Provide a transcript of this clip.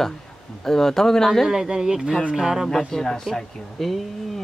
तपाईँको नाम चाहिँ? एक छास खाएर बसेको। ए।